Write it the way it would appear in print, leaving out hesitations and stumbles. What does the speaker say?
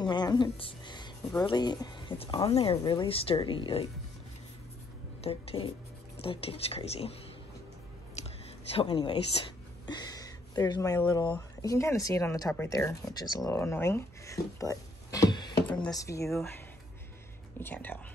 Man, it's on there really sturdy. Like, duct tape's crazy. So anyways, there's my little, you can kind of see it on the top right there, which is a little annoying, but from this view, you can't tell.